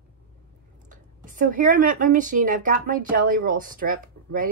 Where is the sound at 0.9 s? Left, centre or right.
Right.